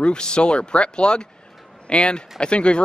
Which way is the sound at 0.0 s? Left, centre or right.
Left.